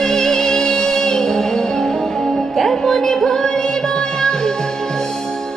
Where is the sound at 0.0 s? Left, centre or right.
Centre.